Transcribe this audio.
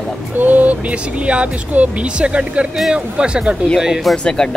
तो बेसिकली आप इसको बीच से कट करते हैं, ऊपर से कट होता है? ये ऊपर से कट।